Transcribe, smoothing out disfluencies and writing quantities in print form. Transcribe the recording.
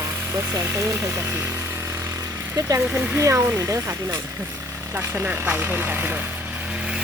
เบิดแสงตะเวนเพิ่นก็สิ คือจังเพิ่นเหี่ยวนี่เด้อค่ะพี่น้อง ลักษณะใบเพิ่นค่ะพี่น้อง